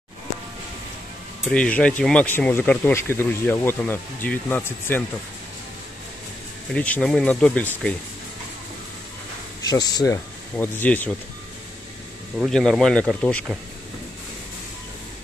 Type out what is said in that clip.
Приезжайте в Максиму за картошкой, друзья. Вот она, 19 центов. Лично мы на Добельской шоссе. Вот здесь вот. Вроде нормальная картошка.